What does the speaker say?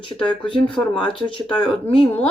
Читаю якусь інформацію, читаю. От мій мозок.